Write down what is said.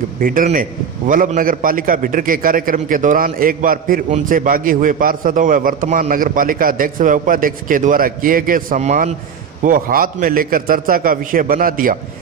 भिडर ने वल्लभ नगर पालिका भिडर के कार्यक्रम के दौरान एक बार फिर उनसे बागी हुए पार्षदों व वर्तमान नगर पालिका अध्यक्ष व उपाध्यक्ष के द्वारा किए गए सम्मान वो हाथ में लेकर चर्चा का विषय बना दिया।